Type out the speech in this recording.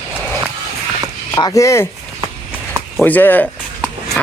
আখে ওই যে।